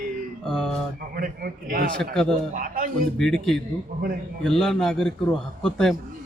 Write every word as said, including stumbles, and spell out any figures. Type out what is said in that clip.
ಆ, ದಶಕದ ಒಂದು ಬೇಡಿಕೆ ಇದ್ದು, ಎಲ್ಲ ನಾಗರಿಕರು ಹಕ್ಕೊತ್ತಾಯ.